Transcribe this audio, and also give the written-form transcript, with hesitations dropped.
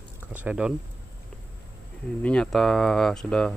Kalsedon. Ini nyata sudah